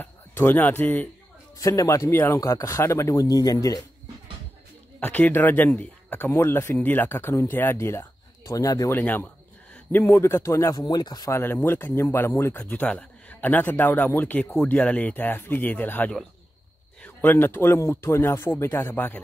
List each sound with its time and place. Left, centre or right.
0.5 s speech: left
1.6 s speech: left
5.0 s speech: left
6.3 s speech: left
6.8 s speech: left
8.5 s speech: left
8.9 s speech: left
10.7 s speech: left
11.3 s speech: left
12.6 s speech: centre